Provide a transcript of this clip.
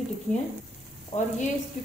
टिक्की हैं और ये इसकी।